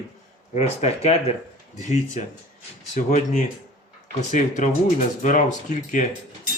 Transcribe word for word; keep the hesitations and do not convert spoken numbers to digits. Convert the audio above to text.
Росте кедр. Дивіться, сьогодні косив траву і назбирав скільки.